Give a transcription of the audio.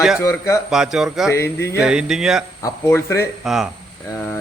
Patch work, Patch work, painting, painting, upholstery.